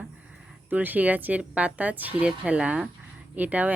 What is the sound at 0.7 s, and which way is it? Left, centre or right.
Speech, right.